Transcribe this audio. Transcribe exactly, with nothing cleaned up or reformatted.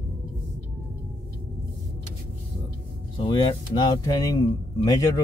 So, so we are now turning major road.